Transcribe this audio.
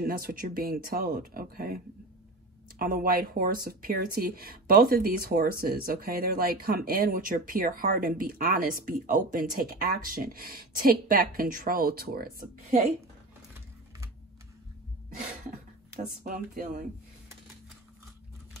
And that's what you're being told, okay? On the white horse of purity, both of these horses, okay? They're like, come in with your pure heart and be honest, be open, take action, take back control, Taurus, okay? That's what I'm feeling.